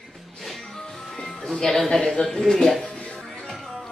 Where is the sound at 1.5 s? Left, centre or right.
Centre.